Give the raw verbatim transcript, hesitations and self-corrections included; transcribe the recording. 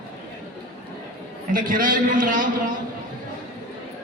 అంటే కిరాయి ఉండరా?